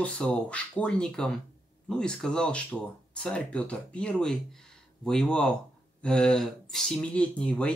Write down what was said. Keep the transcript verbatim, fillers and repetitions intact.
Школьникам, ну и сказал, что царь Петр Первый воевал э, в Семилетней войне.